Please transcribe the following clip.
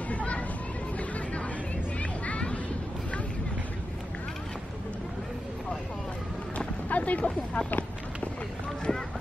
ハート行こう、ハート。